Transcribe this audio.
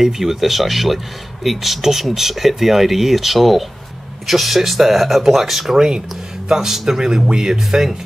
With this actually, it doesn't hit the IDE at all. It just sits there, a black screen. That's the really weird thing.